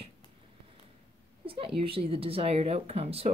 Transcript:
is not usually the desired outcome. So